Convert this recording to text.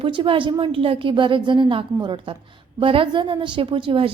शेपूची भाजी म्हटलं की बरेच जण नाक मुरडतात. बऱ्याच जणांना शेपूची भाजी.